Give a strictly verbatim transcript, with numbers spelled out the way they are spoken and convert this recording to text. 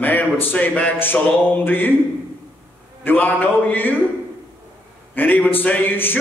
Man would say back, "Shalom to you. Do I know you?" And he would say, "You should.